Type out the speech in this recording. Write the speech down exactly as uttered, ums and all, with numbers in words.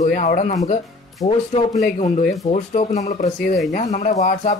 അവിടെ നമുക്ക് ഫോഴ്സ് സ്റ്റോപ്പിലേക്ക് കൊണ്ടുപോയി. ഫോഴ്സ് സ്റ്റോപ്പ് നമ്മൾ പ്രസ് ചെയ്ത് കഴിഞ്ഞാൽ നമ്മുടെ വാട്സാപ്പ്.